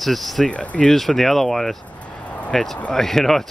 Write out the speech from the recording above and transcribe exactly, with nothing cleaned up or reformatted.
It's the used from the other one. It's, it's you know, it's.